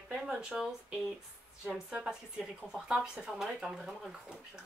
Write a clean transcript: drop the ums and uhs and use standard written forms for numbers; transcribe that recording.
Plein de bonnes choses et j'aime ça parce que c'est réconfortant, puis ce format-là est comme vraiment gros. Puis